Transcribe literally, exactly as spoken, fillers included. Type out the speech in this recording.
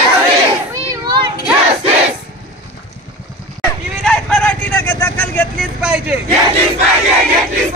We want justice. T V nine मराठीने दखल घेतलीच पाहिजे.